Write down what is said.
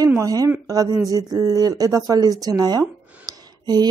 المهم غادي نزيد الإضافة اللي زدت هنايا. هي.